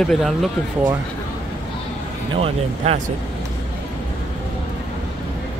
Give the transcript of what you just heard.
Exhibit I'm looking for. No, I didn't pass it.